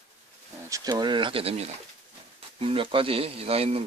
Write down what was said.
측정을 하게 됩니다. 몇 가지 이상 있는.